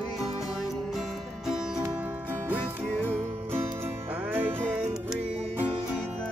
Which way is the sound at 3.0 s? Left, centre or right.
Right.